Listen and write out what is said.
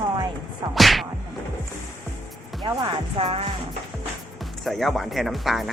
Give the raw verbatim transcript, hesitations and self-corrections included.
อยสองช้อน หญ้าหวานจ้า ใส่หญ้าหวานแทนน้ำตาลนะ